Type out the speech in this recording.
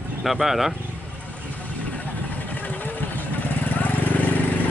Not bad, huh?